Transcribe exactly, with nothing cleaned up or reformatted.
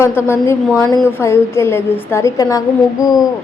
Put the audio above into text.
కొంతమంది మార్నింగ్ ఫైవ్కే లెగుస్తారు. ఇక్కడ నాకు ముగ్గు.